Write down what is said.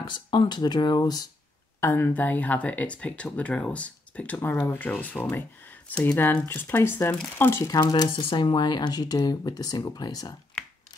Onto the drills, and there you have it. It's picked up the drills. It's picked up my row of drills for me. So you then just place them onto your canvas the same way as you do with the single placer.